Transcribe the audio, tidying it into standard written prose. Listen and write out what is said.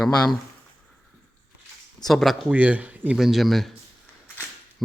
Mam, co brakuje i będziemy.